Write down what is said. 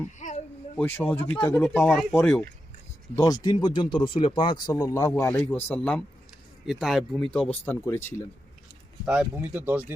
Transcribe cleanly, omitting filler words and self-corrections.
ওই সহযোগিতাগুলো পাওয়ার পরেও 10 দিন পর্যন্ত রসুল পাক সাল্লাল্লাহু আলাইহি ওয়াসাল্লাম এ তায়েফ ভূমিতে অবস্থান করেছিলেন। তায়েফ ভূমিতে 10 দিন।